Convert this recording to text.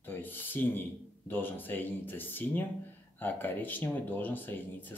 То есть синий должен соединиться с синим, а коричневый должен соединиться.